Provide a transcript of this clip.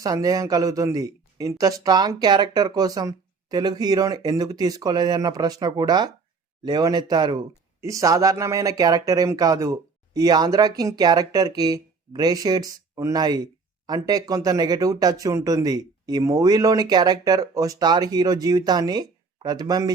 సందేహం కలుగుతుంది. ఇంత స్ట్రాంగ్ క్యారెక్టర్ కోసం తెలుగు హీరోని ఎందుకు తీసుకోలేదన్న ప్రశ్న కూడా లేవనెత్తారు. ఇది సాధారణమైన క్యారెక్టర్ ఏం కాదు. ఈ ఆంధ్ర కింగ్ క్యారెక్టర్కి గ్రే షేడ్స్ ఉన్నాయి. అంటే కొంత నెగటివ్ టచ్ ఉంటుంది. ఈ మూవీలోని character ఓ star hero జీవితాన్ని ప్రతిబింబించింది.